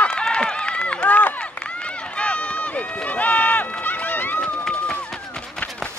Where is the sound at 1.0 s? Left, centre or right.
Left.